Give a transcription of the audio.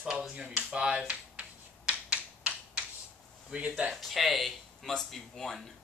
12 is going to be 5. We get that k must be 1.